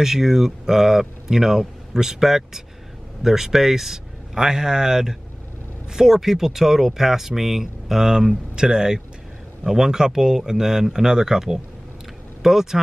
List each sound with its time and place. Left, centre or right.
0.0 s speech: centre